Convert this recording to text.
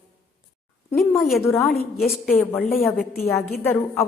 ನಿಮ್ಮ ಎದುರಾಳಿ ಎಷ್ಟೇ ಒಳ್ಳೆಯ ವ್ಯಕ್ತಿಯಾಗಿದ್ದರೂ.